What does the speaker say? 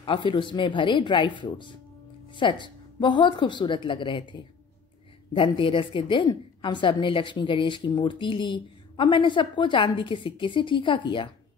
और फिर उसमें भरे ड्राई फ्रूट्स। सच बहुत खूबसूरत लग रहे थे। धनतेरस के दिन हम सब ने लक्ष्मी गणेश की मूर्ति ली और मैंने सबको चांदी के सिक्के से टीका किया।